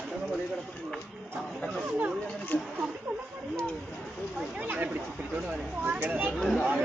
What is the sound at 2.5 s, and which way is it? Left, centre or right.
Speech, left.